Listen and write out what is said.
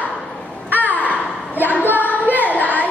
爱，阳光越来。